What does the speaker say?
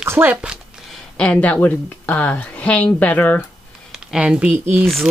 Clip, and that would hang better and be